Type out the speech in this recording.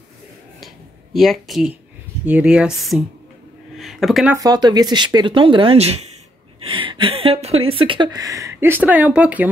E aqui, iria assim. É porque na foto eu vi esse espelho tão grande. É por isso que eu estranhei um pouquinho.